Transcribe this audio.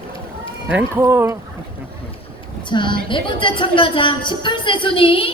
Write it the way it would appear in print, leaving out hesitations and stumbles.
앵콜. 자, 네 번째 참가자 18세 순위.